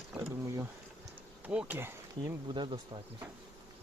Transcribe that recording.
Я думаю, поки їм буде достатньо.